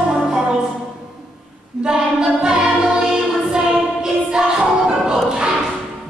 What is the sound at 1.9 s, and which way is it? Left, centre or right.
Music, centre.